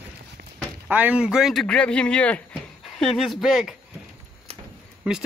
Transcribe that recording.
I'm going to grab him here in his bag. Mr.